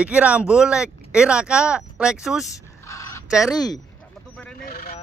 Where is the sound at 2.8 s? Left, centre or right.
Centre.